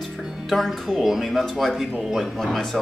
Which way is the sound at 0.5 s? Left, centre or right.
Centre.